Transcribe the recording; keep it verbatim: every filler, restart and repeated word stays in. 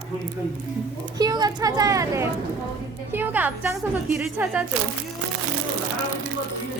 그러니까 희우가 찾아야 돼. 희우가 앞장서서 길을 찾아줘. 할아버지가 뒤에.